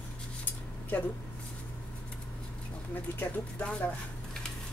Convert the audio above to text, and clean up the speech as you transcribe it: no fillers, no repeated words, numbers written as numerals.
Cadeau. On peut mettre des cadeaux dans la.